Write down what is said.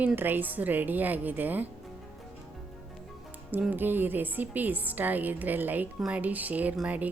Rice ರೆಡಿಯಾಗಿದೆ. ನಿಮಗೆ ಈ ರೆಸಿಪಿ ಇಷ್ಟ ಆಗಿದ್ದರೆ ಲೈಕ್ ಮಾಡಿ, ಶೇರ್ ಮಾಡಿ.